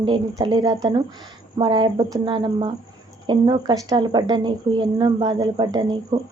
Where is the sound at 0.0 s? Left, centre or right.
Centre.